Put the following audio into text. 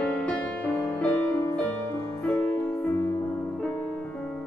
(no speech)